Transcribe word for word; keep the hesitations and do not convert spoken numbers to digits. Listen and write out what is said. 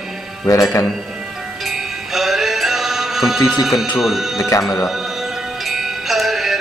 where I can completely control the camera.